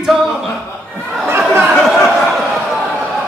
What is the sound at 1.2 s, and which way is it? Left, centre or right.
Chatter, right.